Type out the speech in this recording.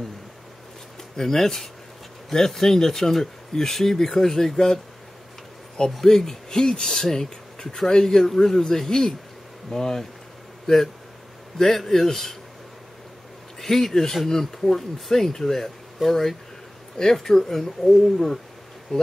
And that's that thing that's under, you see, because they got a big heat sink to try to get rid of the heat. Right. That is, heat is an important thing to that. All right. After an older